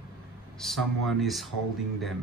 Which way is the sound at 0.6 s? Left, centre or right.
Centre.